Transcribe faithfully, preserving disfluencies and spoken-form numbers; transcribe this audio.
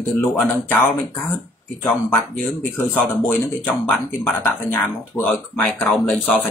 ទៅលក់អានឹងចោលមិនកើត គេចង់បំបត្តិយើង គេឃើញសល់តែមួយហ្នឹង គេចង់បំបត្តិ គេបំបត្តិអត្តសញ្ញាណមកធ្វើឲ្យខ្មែរក្រោមលែងសល់។